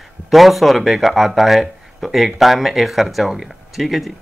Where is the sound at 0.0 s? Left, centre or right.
Centre.